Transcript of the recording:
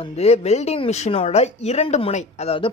வந்து வெல்டிங் மிஷினோட இரண்டு முனை, அதாவது